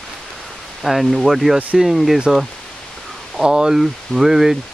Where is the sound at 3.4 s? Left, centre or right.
Centre.